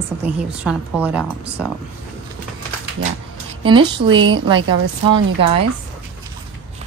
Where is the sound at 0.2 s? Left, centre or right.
Centre.